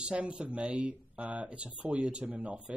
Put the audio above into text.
7th of May, it's a 4-year term in office.